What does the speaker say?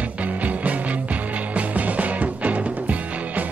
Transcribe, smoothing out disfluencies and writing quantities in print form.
(no speech)